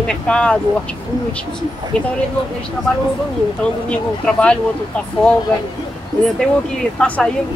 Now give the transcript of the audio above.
Mercado, hortifruti. Então eles trabalham no domingo. Então domingo eu trabalho, o outro tá folga. Entendeu? Tem um que tá saindo.